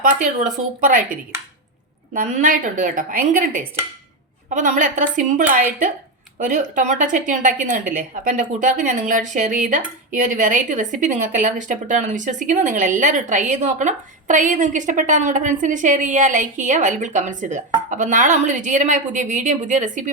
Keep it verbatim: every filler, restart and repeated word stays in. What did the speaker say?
ചപ്പാത്തിയുടെ കൂടെ സൂപ്പറായിട്ടിരിക്കും. നന്നായിട്ടുണ്ട് കേട്ടോ, ഭയങ്കര ടേസ്റ്റ്. അപ്പോൾ നമ്മൾ എത്ര സിമ്പിളായിട്ട് ഒരു ടൊമാറ്റോ ചട്നി ഉണ്ടാക്കിയെന്ന് കണ്ടില്ലേ? അപ്പോൾ എന്റെ കൂട്ടുകാർക്ക് ഞാൻ നിങ്ങളായിട്ട് ഷെയർ ചെയ്ത ഈ ഒരു വെറൈറ്റി റെസിപ്പി നിങ്ങൾക്ക് എല്ലാവർക്കും ഇഷ്ടപ്പെട്ടാണെന്ന് വിശ്വസിക്കുന്നു. നിങ്ങളെല്ലാവരും ട്രൈ ചെയ്ത് നോക്കണം. ട്രൈ ചെയ്ത് നിങ്ങൾക്ക് ഇഷ്ടപ്പെട്ടാൽ നിങ്ങളുടെ ഫ്രണ്ട്സിന് ഷെയർ ചെയ്യുക, ലൈക്ക് ചെയ്യുക, വാല്യുബിൾ കമൻറ്റ്സ് ഇടുക. അപ്പോൾ നാളെ നമ്മൾ രുചികരമായ പുതിയ വീഡിയോ, പുതിയ റെസിപ്പി.